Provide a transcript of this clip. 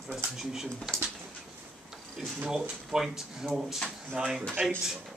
Restitution is 0.098.